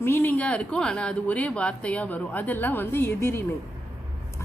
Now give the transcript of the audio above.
மீனிங்காக இருக்கும், ஆனால் அது ஒரே வார்த்தையாக வரும். அதெல்லாம் வந்து எதிரிணை.